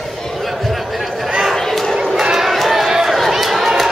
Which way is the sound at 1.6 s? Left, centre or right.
Centre.